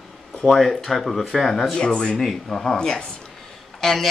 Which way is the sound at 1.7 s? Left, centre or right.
Left.